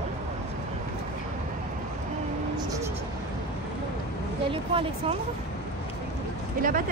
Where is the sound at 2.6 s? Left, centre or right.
Centre.